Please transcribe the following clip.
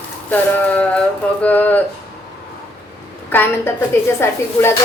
तर मग काय म्हणतात, तर त्याच्यासाठी गुळाचा.